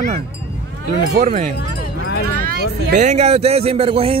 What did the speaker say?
El uniforme. Venga ustedes sin vergüenza.